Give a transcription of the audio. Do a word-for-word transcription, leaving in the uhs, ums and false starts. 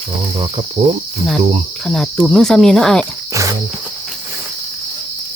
สองดอกครับผม ขนาด ตูม ขนาดตูมนึงซ้ำนี่เนาะไอ้ แม่น